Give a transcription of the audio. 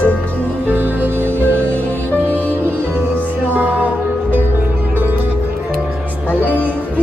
Ξεκίνησα. Στα.